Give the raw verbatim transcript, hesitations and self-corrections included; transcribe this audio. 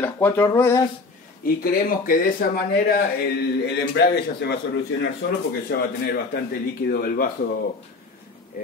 Las cuatro ruedas, y creemos que de esa manera el, el embrague ya se va a solucionar solo, porque ya va a tener bastante líquido el vaso.